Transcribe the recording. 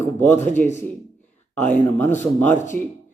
బోధ చేసి ఆయన మనసు మార్చి.